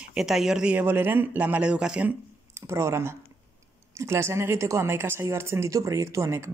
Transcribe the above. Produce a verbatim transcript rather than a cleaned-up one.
Eta Jordi Évoleren La Maleducación programa. Klasean egiteko hamaika saio hartzen ditu proiektu honek.